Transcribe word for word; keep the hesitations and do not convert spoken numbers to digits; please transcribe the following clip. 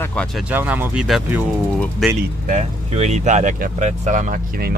Qua c'è già una movida più d'elite, più elitaria, che apprezza la macchina in